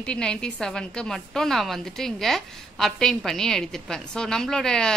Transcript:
1997க்கு மட்டும் நான் வந்துட்டு இங்கே அப்டைன் பண்ணி எடுத்திருப்பேன். ஸோ நம்மளோட